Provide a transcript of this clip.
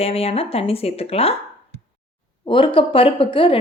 தேவையான தண்ணி சேர்த்துக்கலாம். 1 கப் பருப்புக்கு